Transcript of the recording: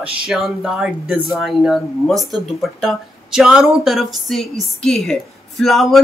शानदार डिजाइनर मस्त दुपट्टा, चारों तरफ से इसके है फ्लावर।